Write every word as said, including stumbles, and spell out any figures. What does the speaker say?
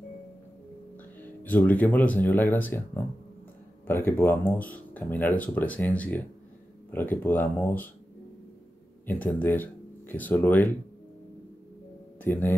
Y supliquémosle al Señor la gracia, ¿no? Para que podamos caminar en su presencia, para que podamos entender que solo Él tiene.